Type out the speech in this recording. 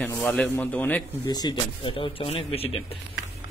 ওয়ালের মধ্যে অনেক বেশি ড্যাম্প, এটা হচ্ছে অনেক বেশি ড্যাম্প।